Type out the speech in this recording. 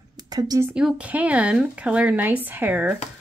Because you can color nice hair.